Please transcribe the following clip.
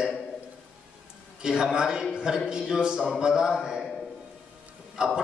कि हमारे घर की जो संपदा है।